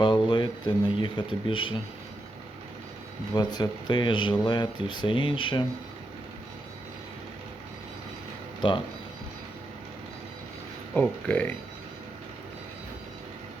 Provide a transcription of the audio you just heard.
Палити, не їхати більше 20, жилет і все інше. Так. Окей.